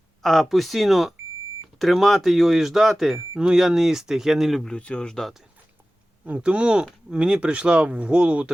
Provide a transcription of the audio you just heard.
А постійно тримати його і ждати, ну, я не із тих, я не люблю цього ждати. Тому мені прийшла в голову.